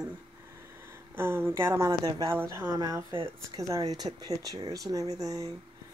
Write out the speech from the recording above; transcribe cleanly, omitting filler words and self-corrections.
Got them out of their Valentine outfits because I already took pictures and everything.